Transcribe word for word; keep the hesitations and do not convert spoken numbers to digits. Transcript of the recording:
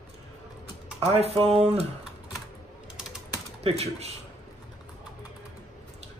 iPhone pictures.